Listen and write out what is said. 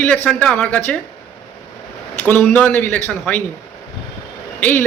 ইলেকশনটা আমার কাছে কোনো উন্নয়নের ইলেকশন হয়নি। এই।